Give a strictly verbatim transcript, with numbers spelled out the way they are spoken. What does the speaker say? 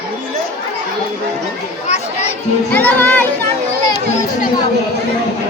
Hello ভাই, চল্লিশ টাকা।